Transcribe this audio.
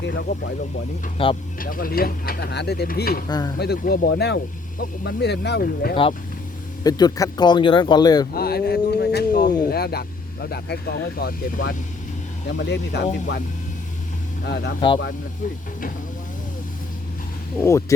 เราก็ปล่อยลงบ่อนี้ ครับ แล้วก็เลี้ยงอัดอาหารได้เต็มที่ ไม่ต้องกลัวบ่อเน่าเพราะมันไม่เห็นเน่าอยู่แล้ว ครับ เป็นจุดคัดกรองอยู่นั้นก่อนเลย ไอ้นู่นมันคัดกรองอยู่แล้วดักเราดักคัดกรองไว้ก่อน7 วันยังมาเลี้ยงนี่30 วัน30 วัน โอ้